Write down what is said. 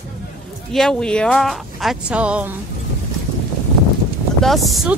Here we are at the.